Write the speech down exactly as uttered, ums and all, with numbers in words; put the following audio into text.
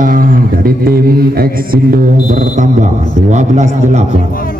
Dari tim Exindo bertambah dua belas delapan.